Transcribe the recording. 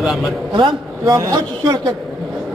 تمام؟ يبقى ما بحطش السولة كده.